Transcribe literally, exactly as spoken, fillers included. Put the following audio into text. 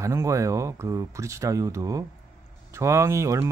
가는 거예요. 그 브릿지 다이오드 저항이 얼마.